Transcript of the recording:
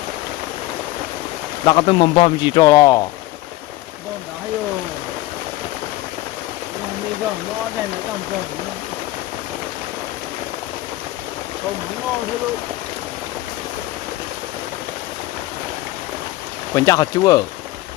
Dab koj twb npog npog me ntsis rau los. Puas ncaj qhov cub?